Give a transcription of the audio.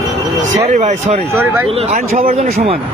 Sorry ভাই, sorry. Sorry ভাই। আইন সবার জন্য সমান।